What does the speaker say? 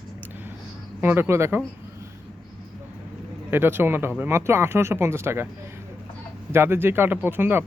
ওনাটা খুলে দেখাও। এটা হচ্ছে ওনাটা হবে মাত্র 1850 টাকা। যাদের যে কালারটা পছন্দ।